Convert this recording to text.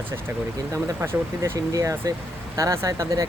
চেষ্টা করি। কিন্তু আমাদের পার্শ্ববর্তী দেশ ইন্ডিয়া আছে, তারা চায় তাদের।